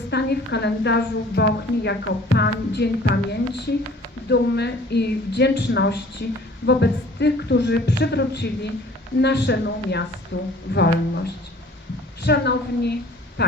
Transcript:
Zostanie w kalendarzu Bochni jako Dzień Pamięci, Dumy i Wdzięczności wobec tych, którzy przywrócili naszemu miastu wolność. Szanowni